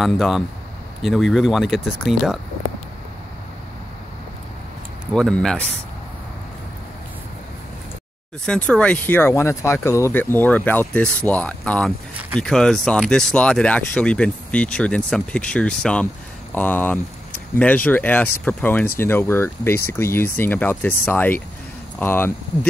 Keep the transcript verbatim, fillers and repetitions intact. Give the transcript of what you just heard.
And, um, you know, we really want to get this cleaned up. What a mess. Since we're right here, I want to talk a little bit more about this lot, um, because um, this lot had actually been featured in some pictures some um, Measure S proponents, you know, were basically using about this site. Um,